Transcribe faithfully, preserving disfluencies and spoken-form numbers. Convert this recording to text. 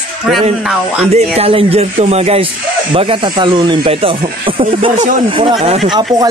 From now, Hindi, Amir. Challenger to mga guys. Baka tatalunin pa ito. May version, pura apo.